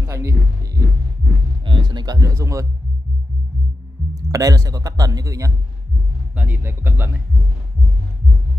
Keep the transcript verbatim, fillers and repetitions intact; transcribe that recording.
Thanh đi thì uh, cho nên đỡ rung hơn. Ở đây nó sẽ có cắt tần như quý vị nhá. Ta nhìn đây có cắt tần này.